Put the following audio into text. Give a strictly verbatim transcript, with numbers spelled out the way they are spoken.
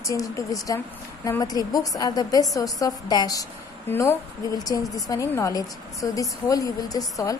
Change into wisdom. Number three, books are the best source of dash. No, we will change this one in knowledge. So this whole you will just solve.